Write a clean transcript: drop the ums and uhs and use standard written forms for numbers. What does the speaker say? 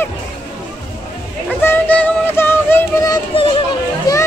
Ang dami talaga mga tao, guys. Marami talaga kami dyan.